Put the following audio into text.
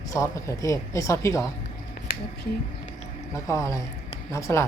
ซอสมะเขือเทศไอ้ยซอสพริกเหรอ ซอสพริก แล้วก็อะไร น้ำสลัด